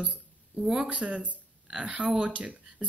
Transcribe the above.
Works as chaotic.